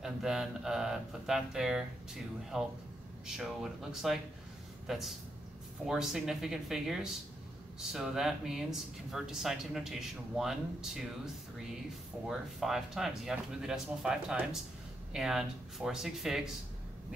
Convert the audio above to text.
And then put that there to help show what it looks like. That's 4 significant figures. So that means convert to scientific notation 1, 2, 3, 4, 5 times. You have to move the decimal 5 times, and 4 sig figs.